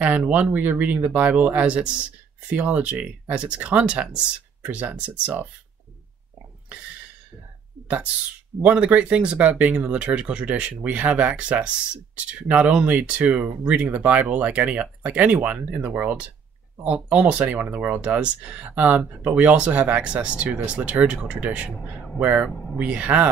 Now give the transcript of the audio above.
and one where you're reading the Bible as its theology, as its contents presents itself. That's one of the great things about being in the liturgical tradition. We have access to, not only to reading the Bible like anyone in the world, almost anyone in the world does, but we also have access to this liturgical tradition where we